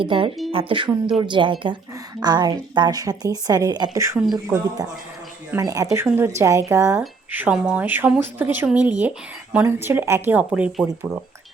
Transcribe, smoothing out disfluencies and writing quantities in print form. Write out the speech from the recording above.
Weather, এত সুন্দর জায়গা, আর তার সাথে স্যারের এত সুন্দর কবিতা, মানে এত সুন্দর জায়গা, সময়, সমস্ত কিছু মিলিয়ে মনে হচ্ছিল একে অপরের পরিপূরক।